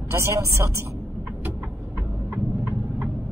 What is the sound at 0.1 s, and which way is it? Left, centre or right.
Speech, right.